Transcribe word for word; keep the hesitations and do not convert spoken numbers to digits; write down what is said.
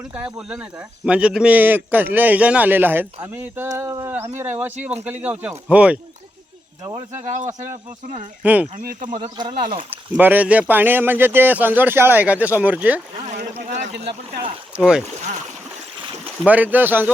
कोणी काय बोललं नाही काय. म्हणजे तुम्ही कसल्या ह्याच्यानं आलेला आहेत? आम्ही इथं आम्ही रहिवासी बंकली गावचे आहोत. होय. जवळचं गाव असल्यापासून हं. आम्ही इथं मदत करायला आलो. बरं, ते पाणी म्हणजे ते सांजोड शाळा आहे का ते समोरची? हा, हे बघा, जिल्हा परिषद शाळा. होय. हा. बरं, इथं सांजोड.